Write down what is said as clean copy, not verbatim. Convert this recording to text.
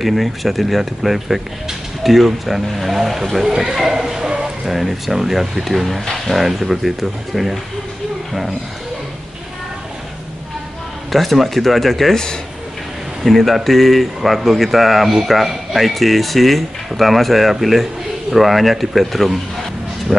Ini bisa dilihat di playback video misalnya, ini ada playback. Nah, ini bisa melihat videonya. Nah, ini seperti itu hasilnya. Nah, udah cuma gitu aja guys. Ini tadi waktu kita buka IJC, pertama saya pilih ruangannya di bedroom.